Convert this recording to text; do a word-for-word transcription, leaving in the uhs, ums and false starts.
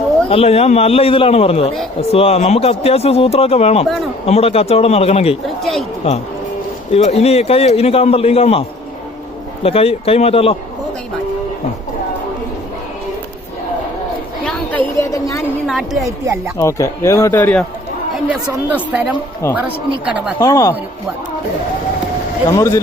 അല്ല, ഞാൻ നല്ല ഇതിലാണ് പറഞ്ഞത്. സു- നമുക്ക് അത്യാവശ്യ സൂത്രമൊക്കെ വേണം നമ്മുടെ കച്ചവടം നടക്കണമെങ്കിൽ. തീർച്ചയായിട്ടും. ആ, ഇവ- ഇനി കൈ ഇനി കാണണ്ടല്ലോ, ഇനി കാണണോ? അല്ല, കൈ കൈ മാറ്റാലോ. ഓ, കൈ മാറ്റാം. ഞാൻ കൈരേഖ, ഞാൻ ഈ നാട്ടുകാരിയല്ല. ഓക്കെ, ഏത് നാട്ടുകാരിയാ? എന്റെ സ്വന്തം സ്ഥലം പറശ്ശിനിക്കടവ. ആണോ? കണ്ണൂർ ജില്ല.